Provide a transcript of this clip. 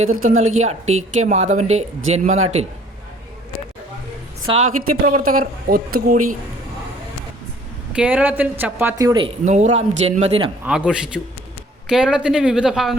നേതൃത്വം നൽകിയ TK മാധവന്റെ ജന്മനാട്ടിൽ സാഹിത്യപ്രവർത്തകർ ഒത്തുകൂടി കേരളത്തിൽ ചപ്പാത്തിയുടെ 100-ാം ജന്മദിനം ആഘോഷിച്ചു. കേരളത്തിന്റെ വിവിധ ഭാഗങ്ങളിൽ.